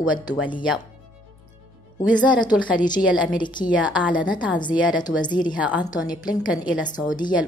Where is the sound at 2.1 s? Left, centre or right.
Centre.